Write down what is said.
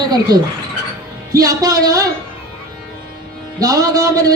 करतो की आपण गावागावामध्ये.